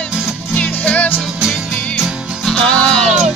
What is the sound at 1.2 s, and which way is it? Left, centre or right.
Music, centre.